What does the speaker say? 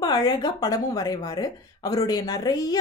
அழகாக படமும் வரைவார். அவருடைய நிறைய